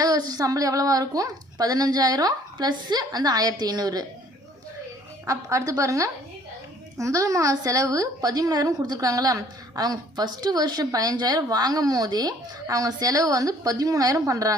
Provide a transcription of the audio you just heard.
வருஷம் சம்பளம் எவ்வளோவா இருக்கும்? 15,000 ப்ளஸ்ஸு அந்த 1500. அடுத்து பாருங்கள், முதல் மாத செலவு 13,000 கொடுத்துருக்காங்களா? அவங்க ஃபஸ்ட்டு வருஷம் 15,000 வாங்கும் போதே அவங்க செலவு வந்து 13,000 பண்ணுறாங்க.